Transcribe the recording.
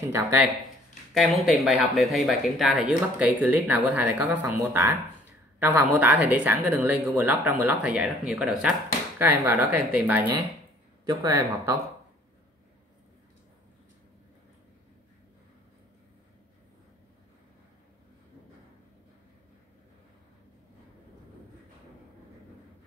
Xin chào các em. Các em muốn tìm bài học, đề thi, bài kiểm tra thì dưới bất kỳ clip nào của thầy thì có cái phần mô tả. Trong phần mô tả thì để sẵn cái đường link của blog, trong blog thầy dạy rất nhiều cái đầu sách. Các em vào đó các em tìm bài nhé. Chúc các em học tốt.